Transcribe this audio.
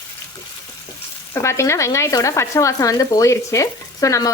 இப்போ பார்த்தீங்கன்னா வெங்காயத்தோட பச்சை வாசம் வந்து போயிருச்சு. ஸோ நம்ம